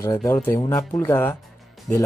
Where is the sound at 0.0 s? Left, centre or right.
Centre.